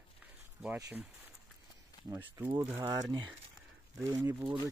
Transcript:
Бачимо, ось тут гарні дині будуть.